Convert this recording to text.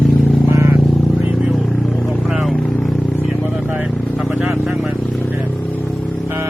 มารีวิวหมูของเรา เสียงมอเตอร์ไซค์ธรรมชาติช่างมันโอเค